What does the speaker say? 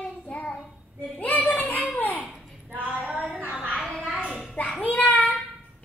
Trời. Nghe tôi đang ăn mà. Trời ơi, nó nào lại đây đây? Dạ Mina.